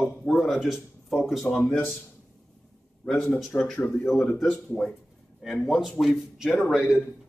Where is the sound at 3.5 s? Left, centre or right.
Left.